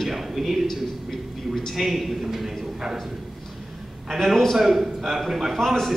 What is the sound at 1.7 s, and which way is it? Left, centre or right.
Speech, centre.